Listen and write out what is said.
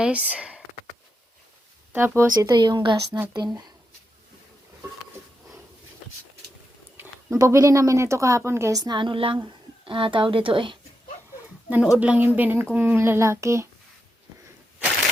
Guys. Tapos, ito yung gas natin. Nung pagbili namin ito kahapon guys, na ano lang, tawag dito eh. Nanood lang yung binan kong lalaki.